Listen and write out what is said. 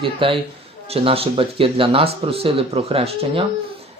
Дітей, чи наші батьки для нас просили про хрещення.